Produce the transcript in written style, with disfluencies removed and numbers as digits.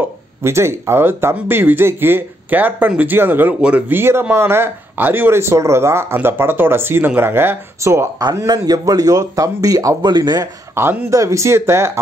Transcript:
விஜய், அதாவது தம்பி விஜய்க்கு கேப்டன் விஜயகாந்த் ஒரு வீரமான அறிவுரை சொல்கிறதான் அந்த படத்தோட சீனுங்கிறாங்க. ஸோ அண்ணன் எவ்வளியோ தம்பி அவ்வளின்னு அந்த விஷயத்தை.